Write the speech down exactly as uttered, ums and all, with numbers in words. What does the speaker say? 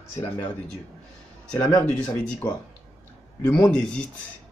C'est la mère de Dieu. C'est la mère de Dieu, ça veut dire quoi? Le monde existe.